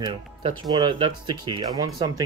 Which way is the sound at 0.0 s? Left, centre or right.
Centre.